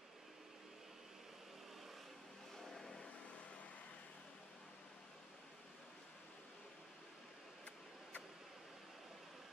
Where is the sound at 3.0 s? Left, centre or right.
Left.